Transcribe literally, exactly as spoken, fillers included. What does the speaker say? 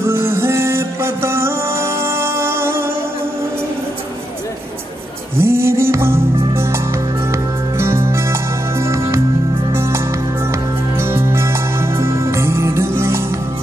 है पता मेरी माँ। भीड़ में।